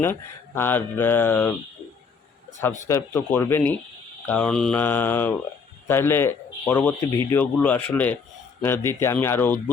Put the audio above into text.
না। আর সাবস্ক্রাইব তো করবেনই, কারণ তাহলে পরবর্তী ভিডিওগুলো আসলে দিতে আমি আরও উদ্বুদ্ধ।